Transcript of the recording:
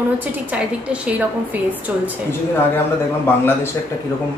মনে হচ্ছে ঠিক চারিদিকটা সেই রকম ফেজ চলছে। কিছুদিন আগে আমরা দেখলাম বাংলাদেশে একটা কিরকম।